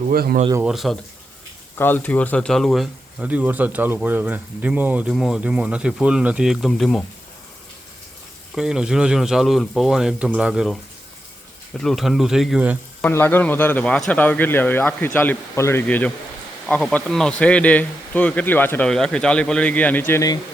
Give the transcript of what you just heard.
હોય હમણાં જો વરસાદ, કાલથી વરસાદ ચાલુ હોય, હજી વરસાદ ચાલુ પડ્યો ભણે. ધીમો ધીમો ધીમો, નથી ફૂલ નથી, એકદમ ધીમો. કઈનો ઝીણો ઝીણો ચાલુ હોય ને પવન એકદમ લાગેલો, એટલું ઠંડુ થઈ ગયું હે. પવન લાગેલો ને વધારે તો વાછટ આવે કેટલી આવે, આખી ચાલી પલળી ગઈ. જો આખો પતરનો શેડ એ તો કેટલી વાછટ આવે, આખી ચાલી પલળી ગઈ આ નીચેની.